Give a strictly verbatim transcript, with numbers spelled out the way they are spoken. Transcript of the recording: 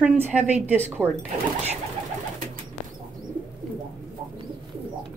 Patrons have a Discord page.